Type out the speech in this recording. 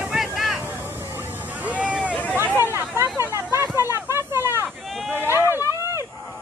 ¡Pásala, pásala, pásala, pásala! ¡Pásala!